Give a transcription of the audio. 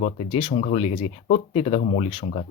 যে সংখ্যাগুলো লিখেছি প্রত্যেকটা দেখো মৌলিক সংখ্যা।